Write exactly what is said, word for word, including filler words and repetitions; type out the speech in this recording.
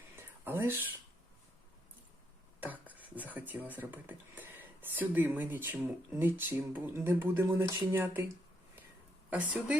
Але ж так захотіла зробити. Сюди ми нічим, нічим не будемо начиняти, а сюди.